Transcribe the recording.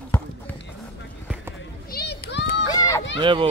Не.